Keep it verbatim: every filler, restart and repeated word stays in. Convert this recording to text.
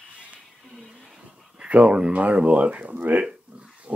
Stolen motorbikes.